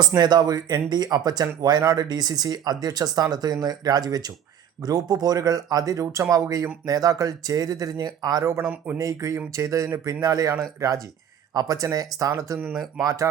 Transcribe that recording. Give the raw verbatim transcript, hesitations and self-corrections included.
നേതാവ് N D Appachan Wayanad D C C അധ്യക്ഷ സ്ഥാനത്ത് നിന്ന് രാജിവെച്ചു. ഗ്രൂപ്പ് പോരുകൾ അതിരൂക്ഷമാവുകയും നേതാക്കൾ ചേരിതിരിഞ്ഞ് ആരോപണം ഉന്നയിക്കുകയും ചെയ്തതിന് പിന്നാലെയാണ് രാജി. അപ്പച്ചനെ സ്ഥാനത്ത് നിന്ന് മാറ്റാൻ.